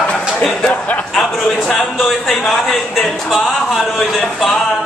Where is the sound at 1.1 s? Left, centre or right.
Centre.